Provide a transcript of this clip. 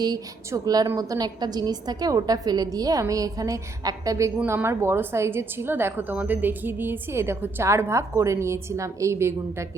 ছোকলার মতন একটা জিনিস থাকে ওটা ফেলে দিয়ে আমি এখানে একটা বেগুন আমার বড় সাইজের ছিল, দেখো তোমাদের দেখিয়ে দিয়েছি। এই দেখো 4 ভাগ করে নিয়েছিলাম এই বেগুনটাকে।